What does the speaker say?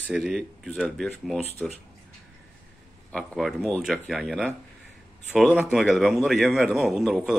Seri güzel bir monster akvaryumu olacak yan yana. Sonradan aklıma geldi. Ben bunlara yem verdim ama bunlar o kadar